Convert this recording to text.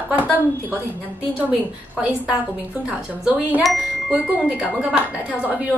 Quan tâm thì có thể nhắn tin cho mình qua Insta của mình phuongthao.zoe nhé. Cuối cùng thì cảm ơn các bạn đã theo dõi video.